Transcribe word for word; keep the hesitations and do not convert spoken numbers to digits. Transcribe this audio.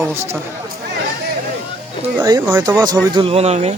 অবস্থা। তো যাই হোক, হয়তো বা ছবি তুলবো না আমি।